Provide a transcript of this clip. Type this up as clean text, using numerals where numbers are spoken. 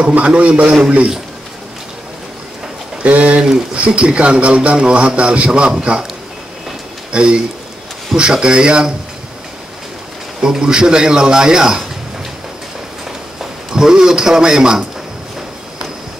Macnooyin badan uu leeyahay. Fikirkan qaldan oo hadda Al-Shabaabka ay ku shaqeeyaan oo bulshada in la laayo ah, hooyadood kalama imaan.